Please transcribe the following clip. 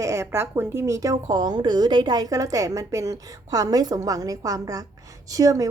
แอบรักคนที่มีเจ้าของหรือใด ๆ ก็แล้วแต่มันเป็นความไม่สมหวังในความรัก เชื่อไหม